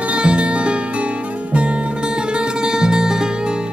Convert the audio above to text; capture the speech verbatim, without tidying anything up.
(no speech)